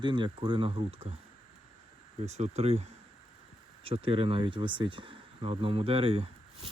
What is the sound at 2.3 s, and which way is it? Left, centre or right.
Speech, right.